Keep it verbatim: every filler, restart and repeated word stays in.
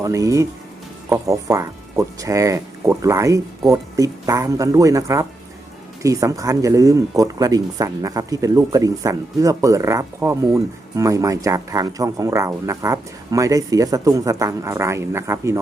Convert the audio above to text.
อนนี้ ก็ขอฝากกดแชร์ กดไลค์ กดติดตามกันด้วยนะครับ ที่สำคัญอย่าลืมกดกระดิ่งสั่นนะครับ ที่เป็นรูปกระดิ่งสั่นเพื่อเปิดรับข้อมูลใหม่ๆจากทางช่องของเรานะครับ ไม่ได้เสียสตุ้งสตังอะไรนะครับพี่น้อง